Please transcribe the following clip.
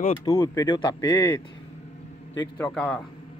Pegou tudo, perdeu o tapete. Tem que trocar.